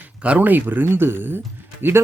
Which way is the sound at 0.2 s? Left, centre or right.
Right.